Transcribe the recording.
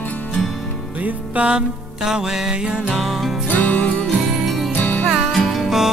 We've bumped our way along. Through many a crowd.